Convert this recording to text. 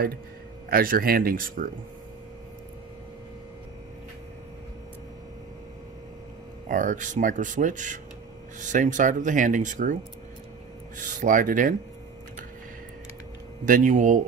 As your handing screw. RX microswitch, same side of the handing screw, slide it in. Then you will